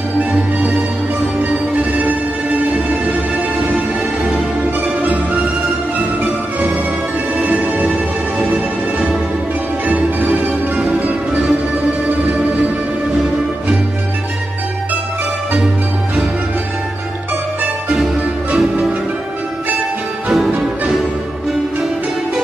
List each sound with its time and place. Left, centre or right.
0.2 s music: right
2.0 s music: right
3.6 s music: centre
4.8 s music: right
7.3 s music: right
9.8 s music: right
17.9 s music: centre
20.5 s music: centre